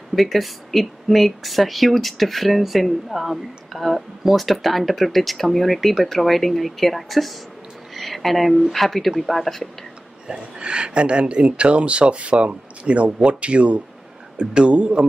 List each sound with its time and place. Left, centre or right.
0.1 s speech: centre
10.2 s speech: right